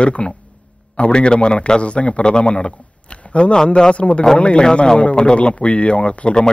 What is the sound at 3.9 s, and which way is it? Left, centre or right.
Speech, left.